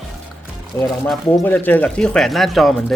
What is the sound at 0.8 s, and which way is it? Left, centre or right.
Speech, centre.